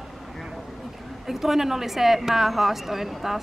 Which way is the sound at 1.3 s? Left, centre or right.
Centre.